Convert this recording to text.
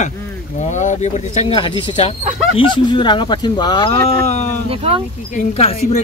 Wah, biya berarti cenga haji secha. কি সুন্দর রাঙা পাঠিন বা। দেখো। ইনকা হাসি।